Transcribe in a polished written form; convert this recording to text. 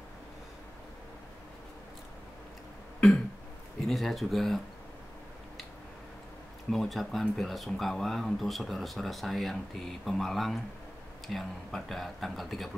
Ini saya juga mengucapkan bela sungkawa untuk saudara-saudara saya yang di Pemalang yang pada tanggal 30